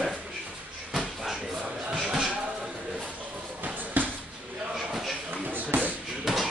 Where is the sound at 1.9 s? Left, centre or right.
Centre.